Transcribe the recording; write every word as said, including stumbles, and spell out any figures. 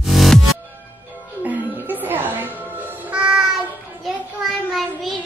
You can say hi. Hi, you can my video.